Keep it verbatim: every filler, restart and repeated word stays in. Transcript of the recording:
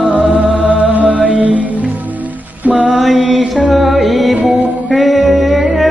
ไม่ใช่บุพเพ